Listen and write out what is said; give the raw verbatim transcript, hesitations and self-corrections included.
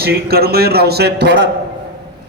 Karmaveer Raosaheb Thorat.